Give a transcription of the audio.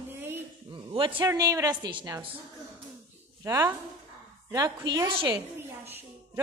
What's your name რას ნიშნავს? რა? რა ქვია შენ?